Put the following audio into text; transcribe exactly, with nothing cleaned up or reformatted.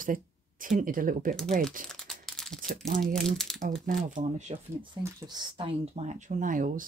They're tinted a little bit red. I took my um, old nail varnish off and it seems to have stained my actual nails.